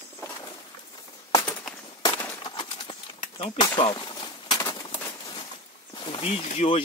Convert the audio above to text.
Então, pessoal, o vídeo de hoje.